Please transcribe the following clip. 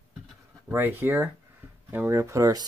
right here, and we're going to put our